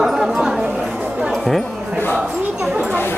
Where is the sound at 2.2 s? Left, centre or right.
Centre.